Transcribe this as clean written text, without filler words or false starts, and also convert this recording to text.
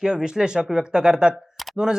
विश्लेषक व्यक्त करतात. दोन